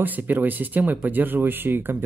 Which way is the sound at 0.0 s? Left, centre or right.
Right.